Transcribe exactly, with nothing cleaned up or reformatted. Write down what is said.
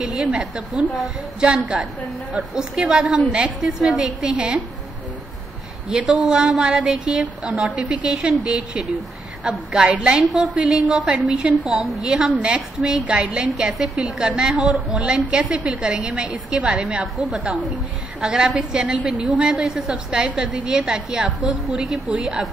लिए महत्वपूर्ण जानकारी। और उसके बाद हम नेक्स्ट इसमें देखते हैं, ये तो हुआ हमारा देखिए notification date schedule. अब guideline for filling of admission form, ये हम नेक्स्ट में गाइडलाइन कैसे फिल करना है और ऑनलाइन कैसे फिल करेंगे मैं इसके बारे में आपको बताऊंगी। अगर आप इस चैनल पे न्यू हैं तो इसे सब्सक्राइब कर दीजिए ताकि आपको पूरी की पूरी।